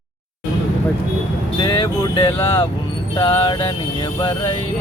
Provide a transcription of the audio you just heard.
దేవుడెలా ఉంటాడని ఎవరైనా.